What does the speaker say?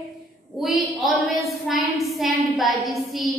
We always find sand by the sea.